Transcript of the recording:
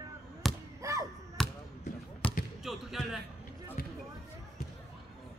이제 어떻게 할래?